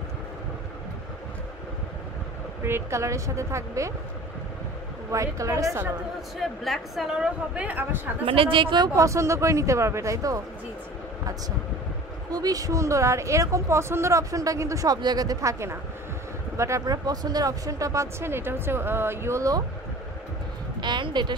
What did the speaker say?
Red কালারের সাথে থাকবে হোয়াইট কালারের সালোয়ার। সাথে হচ্ছে ব্ল্যাক সালোয়ারও হবে, আবার সাদা। মানে যে কেউ পছন্দ করে নিতে পারবে, তাই তো? জি জি। আচ্ছা, খুবই সুন্দর। আর এরকম পছন্দের অপশনটা কিন্তু সব জায়গাতে থাকে না, বাট আপনারা পছন্দের অপশনটা পাচ্ছেন। এটা হচ্ছে ইয়েলো অ্যান্ড এটার।